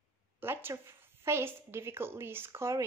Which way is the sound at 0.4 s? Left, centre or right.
Right.